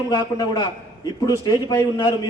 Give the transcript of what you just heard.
కాకుండా కూడా ఇప్పుడు స్టేజ్ పై ఉన్నారు.